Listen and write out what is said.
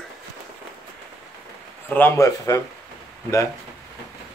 Rambo FFM. Да.